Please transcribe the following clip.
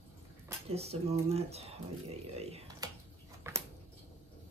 Just a moment. Ay, ay, ay.